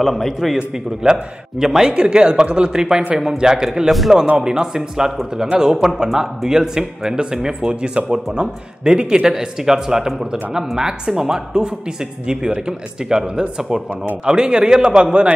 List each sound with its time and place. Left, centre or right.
0.0 s a man's voice: centre
2.0 s speech: right